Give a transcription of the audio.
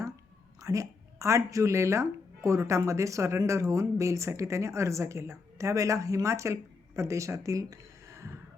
आणि 8 जुलैला कोर्टामध्ये सरेंडर होऊन बेलसाठी त्याने अर्ज केला. त्यावेळेला हिमाचल प्रदेशातील.